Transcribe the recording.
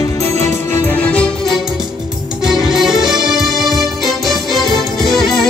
(no speech)